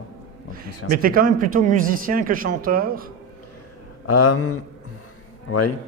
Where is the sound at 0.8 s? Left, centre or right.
Right.